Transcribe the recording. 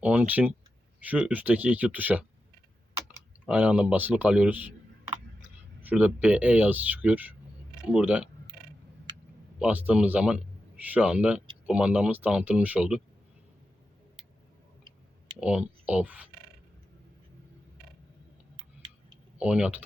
Onun için şu üstteki iki tuşa aynı anda basılı kalıyoruz. Şurada PE yazısı çıkıyor. Burada bastığımız zaman şu anda kumandamız tanıtılmış oldu. On, off. On yaptıktan